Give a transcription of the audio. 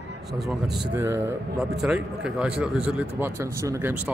So this one got to see the rugby today. Okay, guys, there's a little button soon the game starts.